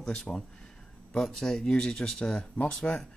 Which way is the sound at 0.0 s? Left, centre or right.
Centre.